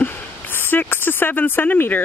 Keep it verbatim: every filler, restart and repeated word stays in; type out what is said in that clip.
Six to seven centimeters.